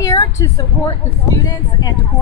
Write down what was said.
Here to support the students and to